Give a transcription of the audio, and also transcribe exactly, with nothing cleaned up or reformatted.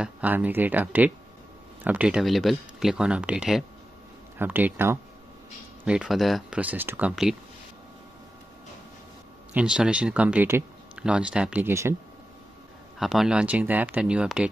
Armygrad update. Update available. Click on update here. Update now. Wait for the process to complete. Installation completed. Launch the application. Upon launching the app, the new update